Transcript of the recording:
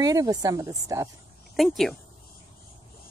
Creative with some of this stuff. Thank you.